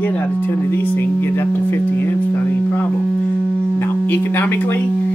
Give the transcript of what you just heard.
Get out of 10 of these things, get up to 50 amps without any problem. Now, economically,